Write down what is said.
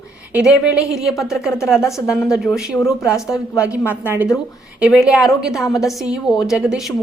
ಇದೇ ವೇಳೆ ಹಿರಿಯ ಪತ್ರಕರ್ತರಾದ ಸದಾನಂದ ಜೋಶಿಯವರು ಪ್ರಾಸ್ತಾವಿಕವಾಗಿ ಮಾತನಾಡಿದರು. ಈ ವೇಳೆ ಆರೋಗ್ಯಧಾಮದ ಸಿಇಒ ಜಗದೀಶ್.